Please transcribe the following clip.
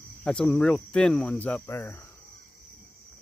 That's some real thin ones up there.